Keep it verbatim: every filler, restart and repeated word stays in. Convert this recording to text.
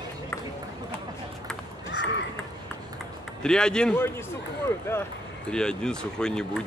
Три один. Ой, не сухую, да. Три один, сухой не будет.